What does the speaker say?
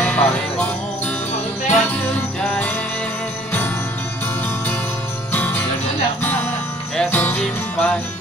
เป่าเลย มอง ก็ชื่นใจ แค่ส่งยิ้มไป